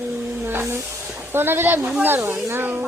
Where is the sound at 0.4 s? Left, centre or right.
Right.